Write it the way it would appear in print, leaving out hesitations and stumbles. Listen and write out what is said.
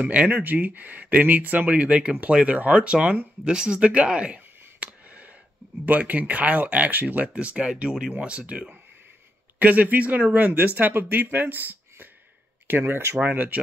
Energy. They need somebody they can play their hearts on. This is the guy. But can Kyle actually let this guy do what he wants to do? Because if he's going to run this type of defense, can Rex Ryan adjust?